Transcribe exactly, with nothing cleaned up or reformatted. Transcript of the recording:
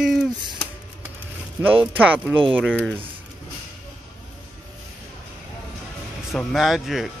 No top loaders. Some magic.